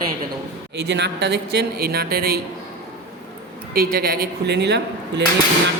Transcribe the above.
এঁটে দেবো। এই যে নাটটা দেখছেন, এই নাটের এইটাকে আগে খুলে নিলাম, খুলে নিয়ে নাট।